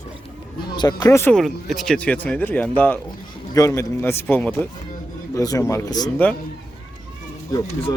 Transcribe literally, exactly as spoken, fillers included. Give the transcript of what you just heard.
Mesela crossover'ın etiket fiyatı nedir? Yani daha görmedim, nasip olmadı. Yazıyor markasında. Yok, biz.